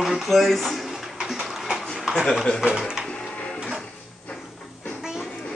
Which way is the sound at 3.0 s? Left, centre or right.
Centre.